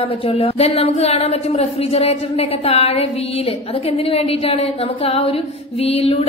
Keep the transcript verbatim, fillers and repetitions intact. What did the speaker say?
പറ്റുമല്ലോ. Then നമുക്ക് കാണാൻ പറ്റും റെഫ്രിജറേറ്ററിന്റെ ഒക്കെ താഴെ വീല്. അതൊക്കെ എന്തിനു വേണ്ടിയിട്ടാണ്? നമുക്ക് ആ ഒരു വീലിലൂടെ.